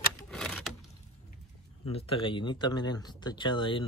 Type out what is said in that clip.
Esta gallinita, miren, está echada ahí en